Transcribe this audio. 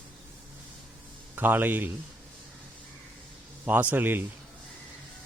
காலையில் வாசலில்.